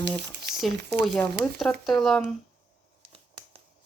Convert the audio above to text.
В Сільпо я витратила.